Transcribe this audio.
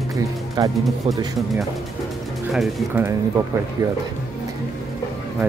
که قدیم خودشون میان خرید می‌کنن، یعنی با پای پیاده.